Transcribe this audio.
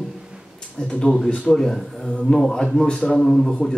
Это долгая история, но одной стороной он выходит.